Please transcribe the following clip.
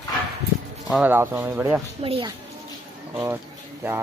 और बताओ तो मम्मी बढ़िया? बढ़िया। और क्या?